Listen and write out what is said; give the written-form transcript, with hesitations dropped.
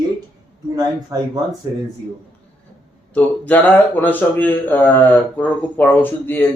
8295170। তো যারা ওনার সঙ্গে কোনো রকম পরামর্শ দিয়ে।